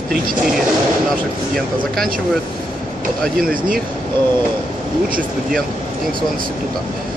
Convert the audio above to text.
3-4 наших студента заканчивают. Вот один из них лучший студент Кингсвелл института.